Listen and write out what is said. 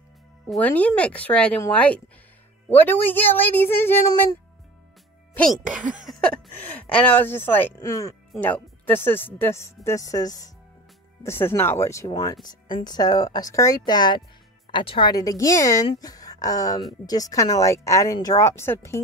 When you mix red and white, what do we get, ladies and gentlemen? Pink. And I was just like, no, this is not what she wants. And so I scraped that. I tried it again, just kind of like adding drops of pink.